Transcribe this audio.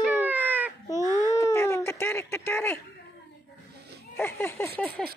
कटोरे कटोरे।